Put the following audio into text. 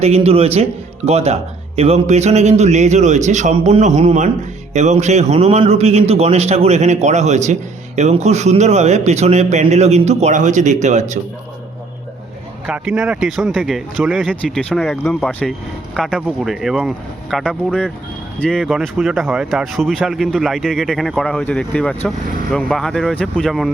কিন্তু রয়েছে গদা এবং পেছনে কিন্তু লেজও রয়েছে, সম্পূর্ণ হনুমান। এবং সেই হনুমান রূপী কিন্তু গণেশ ঠাকুর এখানে করা হয়েছে এবং খুব সুন্দরভাবে পেছনে প্যান্ডেলও কিন্তু করা হয়েছে, দেখতে পাচ্ছ। কাকিনাড়া স্টেশন থেকে চলে এসেছি স্টেশনের একদম পাশেই কাটাপুকুরে, এবং কাটাপুকুরের যে গণেশ পুজোটা হয় তার সুবিশাল কিন্তু লাইটের গেট এখানে করা হয়েছে, দেখতেই পাচ্ছ। এবং বাঁ হাতে রয়েছে পূজা মণ্ডপ।